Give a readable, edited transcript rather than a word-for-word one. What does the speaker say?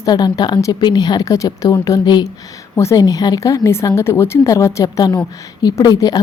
వస్తాడంట అని చెప్పి నిహారిక చెప్తూ ఉంటుంది. ఒసే నిహారిక, నీ సంగతి వచ్చిన తర్వాత చెప్తాను, ఇప్పుడైతే.